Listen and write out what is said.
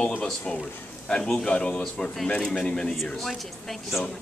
All of us forward, and will guide all of us forward for many, many, many years. Gorgeous. Thank you so much.